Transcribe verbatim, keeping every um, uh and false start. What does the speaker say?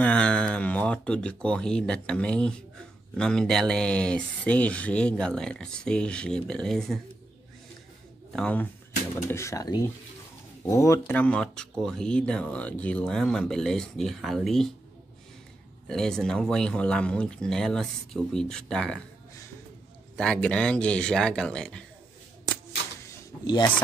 Uma moto de corrida também. O nome dela é C G, galera. C G, beleza? Então, já vou deixar ali. Outra moto de corrida, ó, de lama, beleza? De rally. Beleza? Não vou enrolar muito nelas, que o vídeo tá, tá grande já, galera. E essa